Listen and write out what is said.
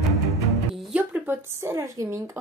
Yop les potes, c'est LH Gaming.